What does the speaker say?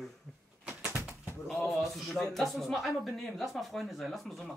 Oh, hast du gesehen? Lass uns mal einmal benehmen. Lass mal Freunde sein. Lass mal so machen.